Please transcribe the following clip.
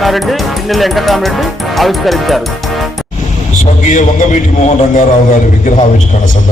రెడ్డి, పిన్నెల్లి వెంకటరామరెడ్డి ఆవిష్కరించారు. స్వర్గీయ వంగవీటి మోహన్ రంగారావు గారి విగ్రహావిష్కరణ.